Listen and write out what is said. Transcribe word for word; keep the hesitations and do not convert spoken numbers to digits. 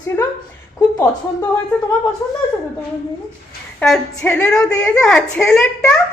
ছিল, খুব পছন্দ হয়েছে। তোমার পছন্দ হয়েছে তো? তোমার জিনিস? ছেলেরও দিয়েছে। হ্যাঁ, ছেলেরটা।